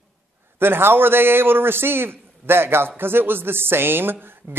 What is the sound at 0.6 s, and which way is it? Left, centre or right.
Speech, right.